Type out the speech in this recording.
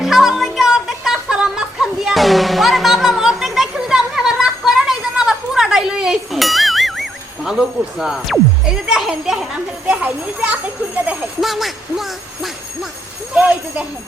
খাওয়ার লাগে অর্ধেক কাটসালাম মাঝখান দিয়া, পরে ভাবলাম অর্ধেক দেখে যদি আপনি আবার রাগ করেন, এই জন্য আবার পুরাটাই লই আইছি। ভালো করছা। এই যে দেখেন দেখেন, আমি দেখাই, নিজে হাতে খুললে দেখাই। এই যে দেখেন।